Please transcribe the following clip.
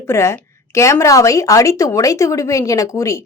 கேமராவை அடித்து உடைத்து விடுவேன் என கூறி.